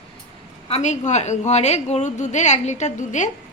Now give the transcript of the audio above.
আমি ঘরে গরুর দুধের 1 লিটার দুধে।